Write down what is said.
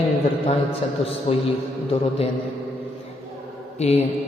Він вертається до своїх, до родини. І